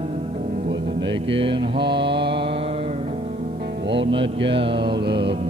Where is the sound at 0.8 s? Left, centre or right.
Right.